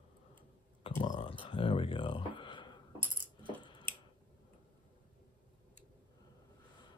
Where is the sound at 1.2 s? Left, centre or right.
Left.